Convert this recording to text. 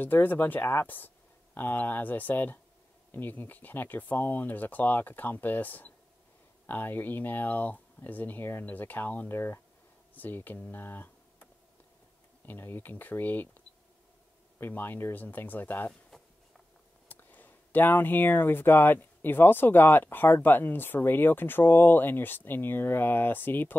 There's a bunch of apps, as I said, and you can connect your phone. There's a clock, a compass, your email is in here, and there's a calendar, so you can you can create reminders and things like that. Down here you've also got hard buttons for radio control and your CD